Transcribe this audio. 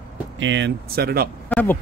and set it up. I have a